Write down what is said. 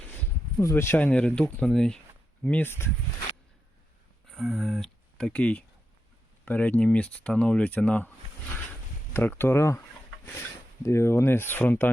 Ну, звичайний редукторний міст. Такий передній міст встановлюється на трактора. Вони з фронтальним.